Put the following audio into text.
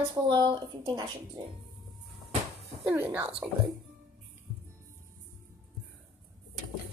Below if you think I should zoom. Maybe not so good.